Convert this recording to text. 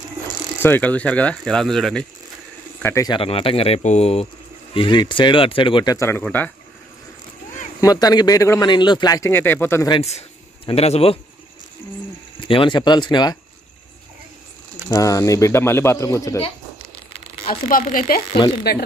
So ఇక్కడ చూశారు కదా ఎలా ఉందో చూడండి, కట్టేశారనమాట. ఇంకా రేపు ఇటు సైడ్ అటు సైడ్ కొట్టేస్తారనుకుంటా. మొత్తానికి బయట కూడా మన ఇంట్లో ప్లాస్టింగ్ అయితే అయిపోతుంది ఫ్రెండ్స్. అంతేనా సుబ్బు? ఏమైనా చెప్పదలుచుకునేవా? నీ బిడ్డ మళ్ళీ బాత్రూమ్ కూర్చుంటుంది. అసుబాబుకైతే కొంచెం బెటర్.